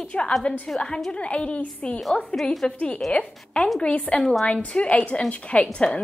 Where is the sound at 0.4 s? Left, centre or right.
Centre.